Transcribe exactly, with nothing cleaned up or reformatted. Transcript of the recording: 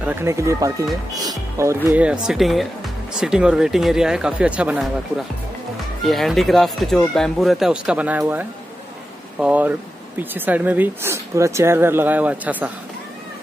रखने के लिए पार्किंग है। और ये सिटिंग सिटिंग और वेटिंग एरिया है, काफ़ी अच्छा बनाया हुआ है पूरा। ये हैंडीक्राफ्ट जो बैम्बू रहता है उसका बनाया हुआ है। और पीछे साइड में भी पूरा चेयर वेयर लगाया हुआ है अच्छा सा।